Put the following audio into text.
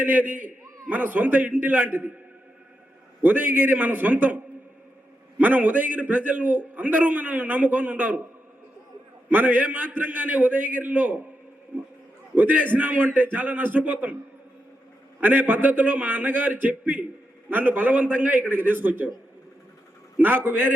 అనేది మన సొంత ఇంటి లాంటిది. ఉదయగిరి మన సొంతం. మనం ఉదయగిరి ప్రజలు అందరూ మనల్ని నమ్ముకొని ఉండారు. మనం ఏమాత్రంగానే ఉదయగిరిలో వదిలేసినాము అంటే చాలా నష్టపోతాం అనే పద్ధతిలో మా అన్నగారు చెప్పి నన్ను బలవంతంగా ఇక్కడికి తీసుకొచ్చారు. నాకు వేరే.